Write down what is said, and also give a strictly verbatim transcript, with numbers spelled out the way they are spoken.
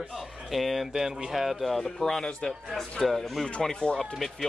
And then we had uh, the Piranhas that uh, moved twenty-four up to midfield.